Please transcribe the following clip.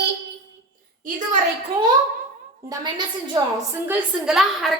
இதுவரைக்கும் நம்ம என்ன செஞ்சோம்? சிங்கிள் சிங்கிளா.